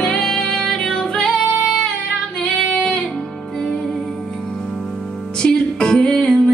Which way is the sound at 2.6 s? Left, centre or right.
Left.